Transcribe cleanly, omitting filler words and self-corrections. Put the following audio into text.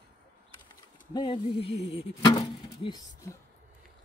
Meni isto.